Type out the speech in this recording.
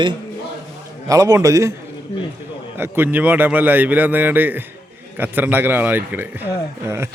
നാളെ പോണ്ടോ ജി? ആ കുഞ്ഞുമാടെ നമ്മളെ ലൈവിൽ വന്നുകൊണ്ട് കച്ചറുണ്ടാക്കുന്ന ആളായിരിക്കണേ.